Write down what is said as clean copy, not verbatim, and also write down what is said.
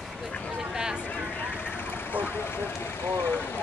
Really fast. 1454.